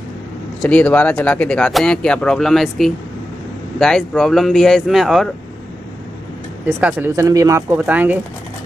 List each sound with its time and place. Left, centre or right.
0.6 s speech: centre
6.6 s speech: centre